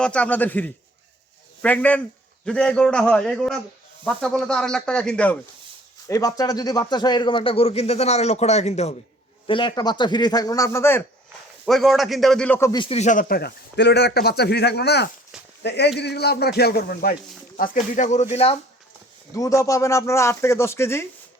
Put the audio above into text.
বাচ্চা আপনাদের free. Pregnant যদি এই গরুটা হয়, এই গরুটা বাচ্চা বলে তো 2.5 লাখ টাকা কিনতে হবে। এই বাচ্চাটা যদি বাচ্চা সহ এরকম একটা গরু কিনতে চান, 2.5 লক্ষ টাকা কিনতে হবে। তাহলে একটা বাচ্চা ফ্রি থাকলো না আপনাদের? ওই গরুটা কিনতে হবে 2,20-30 হাজার টাকা, তাহলে ওইটার একটা বাচ্চা ফ্রি থাকলো না? তো এই জিনিসগুলো আপনারা খেয়াল করবেন ভাই। আজকে দুইটা গরু দিলাম, দুধও পাবেন আপনারা 8 থেকে 10 কেজি।